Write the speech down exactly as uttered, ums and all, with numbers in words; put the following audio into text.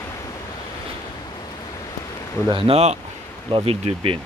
ولهنا la ville de Bine.